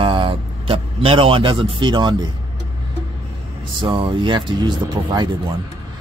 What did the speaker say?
The metal one doesn't fit on there, so you have to use the provided one.